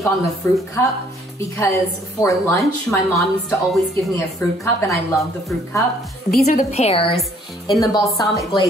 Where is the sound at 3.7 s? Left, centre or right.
Centre.